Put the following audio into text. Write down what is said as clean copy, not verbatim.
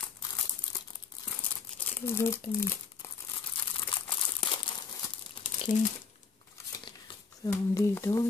Please open. Okay. So this door.